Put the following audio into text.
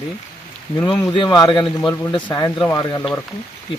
minimum ఉదయం 6 గంటల నుంచి మొదలుకుంటే సాయంత్రం 6 గంటల వరకు ఈ